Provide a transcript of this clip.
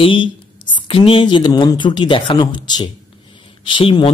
এই স্ক্রিনে যে মন্ত্রটি দেখানো হচ্ছে সেই।